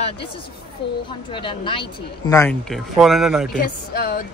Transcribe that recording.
This is 490. 90, 490। Because